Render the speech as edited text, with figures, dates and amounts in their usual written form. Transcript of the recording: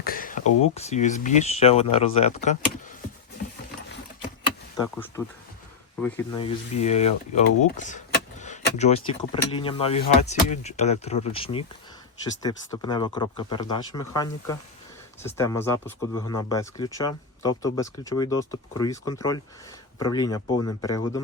AUX, USB, ще одна розетка. Також тут вихід на USB, AUX, джойстик управлінням навігацією, електроручник, шестиступенева коробка передач, механіка, система запуску двигуна без ключа, тобто безключовий доступ, круїз-контроль, управління повним приводом.